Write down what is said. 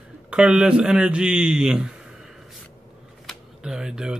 Colorless Energy. That right there.